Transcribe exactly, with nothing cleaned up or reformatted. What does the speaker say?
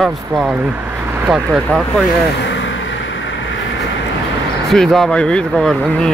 Ali tako je kako je. Svi davaju izgovor da nije.